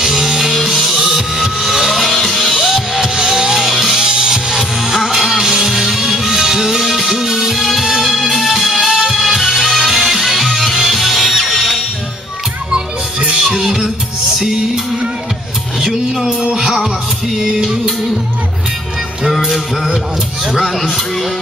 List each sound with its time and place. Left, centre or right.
0.0 s music: centre
2.1 s music: centre
2.6 s music: centre
3.2 s music: centre
3.6 s music: centre
4.0 s music: right; by 11.8 s centre
12.7 s music: right
13.5 s music: centre
15.8 s music: centre
19.3 s music: centre